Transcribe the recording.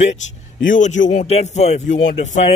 Bitch, you what you want that for if you want to fight.